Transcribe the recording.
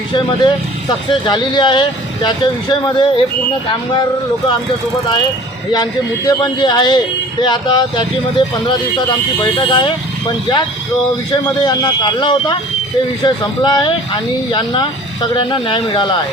विषयमध्ये success झालेली आहे. त्याच्या विषयमध्ये हे पूर्ण कामगार लोक आमच्यासोबत आहे. यांचे मुद्दे पण जे आहे ते आता त्याच्यामध्ये 15 दिवसात आमची बैठक आहे. पण ज्या विषयमध्ये यांना काढला होता ते विषय संपला आहे आणि यांना सगळ्यांना न्याय मिळाला आहे.